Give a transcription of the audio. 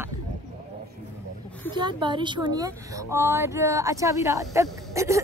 क्योंकि आज बारिश होनी है। और अच्छा अभी रात तक।